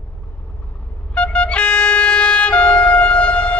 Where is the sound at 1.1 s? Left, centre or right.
Left.